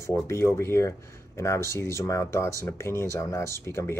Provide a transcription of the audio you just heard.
4B over here. And obviously these are my own thoughts and opinions. I will not speak on behalf.